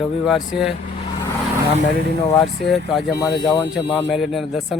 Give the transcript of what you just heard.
રવિવાર છે, મા મેલડીનો વાર છે, તો આજે મારે જવાનું છે મા મેલડીના દર્શન.